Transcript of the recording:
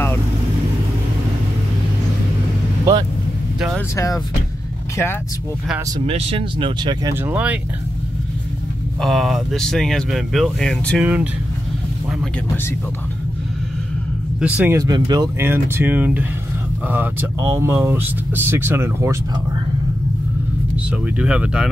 But does have cats, will pass emissions, no check engine light. This thing has been built and tuned. Why am I getting my seatbelt on? This thing has been built and tuned to almost 600 horsepower. So we do have a dyno.